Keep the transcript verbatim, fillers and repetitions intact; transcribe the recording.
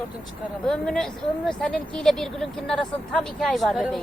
Çıkaralım. Ümmünü, Ümmü seninkiyle bir gülünkinin arasında tam iki ay var bebeğim.